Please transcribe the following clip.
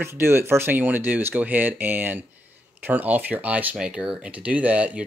To do it, first thing you want to do is go ahead and turn off your ice maker. And to do that, you're